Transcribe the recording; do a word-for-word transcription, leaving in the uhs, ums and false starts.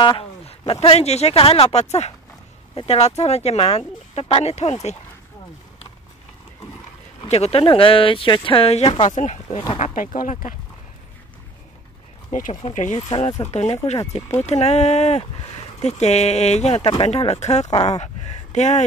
Mà thôi chị sẽ cái lọ bật sao để lo cho nó chị mà tao bán đi thôn gì chị của tôi là người sửa chơi ra có xin người ta bắt tay có là cả nếu chúng không chơi sao là sao tôi nó có ra chỉ bút thế nè thế chị nhưng mà tập bán ra là khơ có thế.